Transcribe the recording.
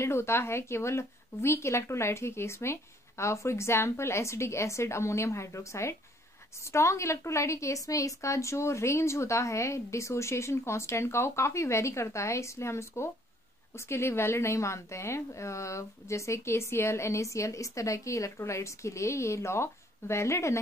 होता है केवल वीक इलेक्ट्रोलाइट के केस में, for example acidic acid, ammonium hydroxide. Strong electrolyte के केस में इसका जो रेंज होता है डिसोसिएशन कांस्टेंट का वो काफ़ी वेरी करता है, इसलिए हम इसको उसके लिए वैलिड नहीं मानते हैं। जैसे KCl, NaCl इस तरह के इलेक्ट्रोलाइट्स के लिए ये लॉ वैलिड।